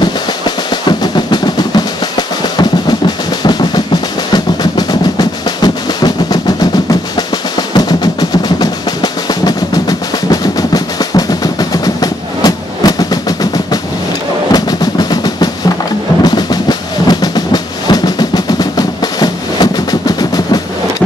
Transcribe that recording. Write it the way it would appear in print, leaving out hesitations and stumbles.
(no speech)